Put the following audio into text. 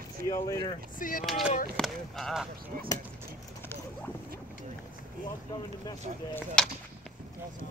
See y'all later. See you, George. Who else coming to Messer Day?